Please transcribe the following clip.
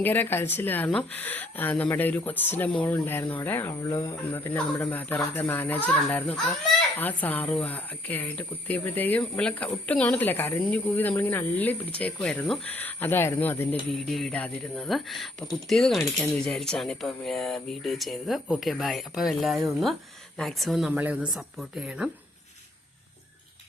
ഭയങ്കര കരച്ചിൽ കാരണം നമ്മുടെ ഒരു കൊച്ചിന്റെ മോളുണ്ടായിരുന്നു അവിടെ. അവള് പിന്നെ നമ്മുടെ പിറവത്തെ മാനേജർ ഉണ്ടായിരുന്നു. അപ്പോൾ ആ സാറും ഒക്കെ ആയിട്ട് കുത്തിയപ്പോഴത്തേക്കും ഇവളെ ഒട്ടും കാണത്തില്ല, കരഞ്ഞു കൂവി നമ്മളിങ്ങനെ അള്ളി പിടിച്ചേക്കുമായിരുന്നു. അതായിരുന്നു അതിന്റെ വീഡിയോ ഇടാതിരുന്നത്. അപ്പോൾ കുത്തിയത് കാണിക്കാമെന്ന് വിചാരിച്ചാണ് ഇപ്പോൾ വീഡിയോ ചെയ്തത്. Okay, bye. അപ്പോൾ എല്ലാവരും ഒന്ന് മാക്സിമം നമ്മളെ ഒന്ന് സപ്പോർട്ട് ചെയ്യണം.